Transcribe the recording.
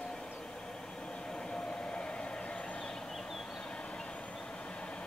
(no speech)